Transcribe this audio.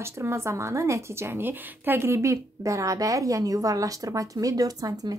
Zamanı nəticəni təqribi bərabər, yəni yuvarlaşdırma kimi 4 sm.